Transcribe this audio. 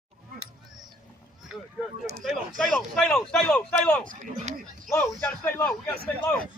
Good, good, good. Stay low, stay low, stay low, stay low, stay low. Low, we gotta stay low, we gotta stay low.